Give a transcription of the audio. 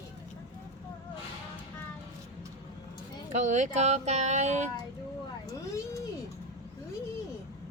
กอเอ๋ยกอไก่ ด้วย เฮ้ย เฮ้ย